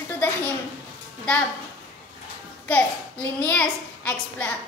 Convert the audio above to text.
To the him, the Linnaeus.